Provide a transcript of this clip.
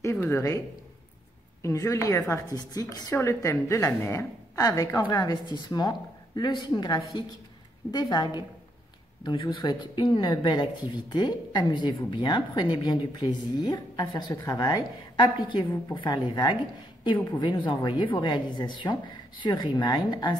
Et vous aurez une jolie œuvre artistique sur le thème de la mer, avec en réinvestissement le signe graphique des vagues. Donc je vous souhaite une belle activité, amusez-vous bien, prenez bien du plaisir à faire ce travail, appliquez-vous pour faire les vagues et vous pouvez nous envoyer vos réalisations sur Remind.